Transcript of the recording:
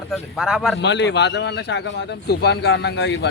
బరాబర్. మళ్ళీ వాతావరణ శాఖ మాత్రం తుఫాన్ కారణంగా ఈ.